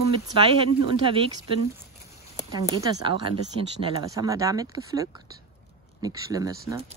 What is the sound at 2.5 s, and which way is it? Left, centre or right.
Speech, centre.